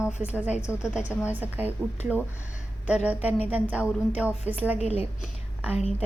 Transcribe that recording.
ऑफिसला जायचं होतं, त्याच्यामुळे सकाळी उठलो तर त्यांनी त्यांचं आवरून ते ऑफिसला गेले आणि.